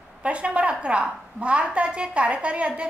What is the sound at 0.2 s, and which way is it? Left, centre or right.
A woman's voice, centre.